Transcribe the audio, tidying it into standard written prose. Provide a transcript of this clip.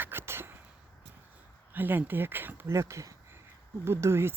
Так от. Гляньте, як поляки будують.